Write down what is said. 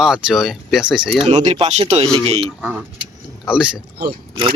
আচ্ছা, ওই পেঁচাইছে ইয়া। নদীর পাশে তো এদিকেই। আল দিছে। নদীর।